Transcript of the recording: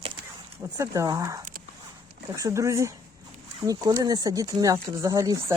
Оце да. Так що, друзі, ніколи не садіть м'яту взагалі все.